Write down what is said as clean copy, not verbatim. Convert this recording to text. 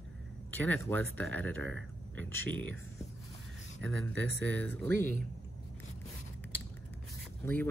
Kenneth was the editor-in-chief. And then this is Lee. Lee.